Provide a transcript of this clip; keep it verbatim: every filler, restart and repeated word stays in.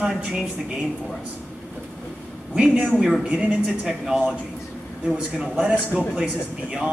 Changed the game for us. We knew we were getting into technologies that was gonna let us go places beyond.